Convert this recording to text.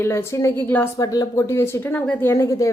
வச்சு இன்றைக்கி கிளாஸ் பாட்டிலில் போட்டு வச்சுட்டு நமக்கு என்னைக்கு.